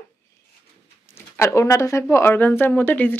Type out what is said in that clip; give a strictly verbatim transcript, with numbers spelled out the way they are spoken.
আর ওড়নাটা থাকবে অর্গানজার মধ্যে ডিজিটাল।